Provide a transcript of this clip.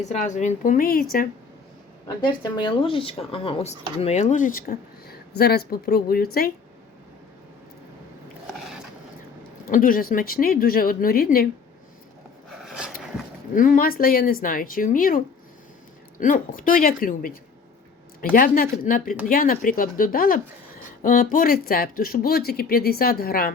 Зразу він помиється. А де ж це моя ложечка? Ага, ось тут моя ложечка. Зараз попробую цей. Дуже смачний, дуже однорідний. Ну, масла я не знаю, чи в міру. Ну, хто як любить. Я, наприклад, додала б по рецепту, щоб було тільки 50 грам.